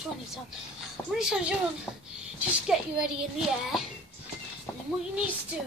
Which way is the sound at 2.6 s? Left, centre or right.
Centre.